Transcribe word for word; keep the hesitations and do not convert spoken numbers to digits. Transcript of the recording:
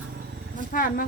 มันผ่านมา